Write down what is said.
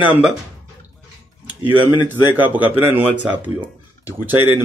Number iyo amene tizayikapo kapena ni WhatsApp yo, tikuchaireni.